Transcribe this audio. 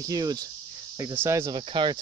Huge, like the size of a car.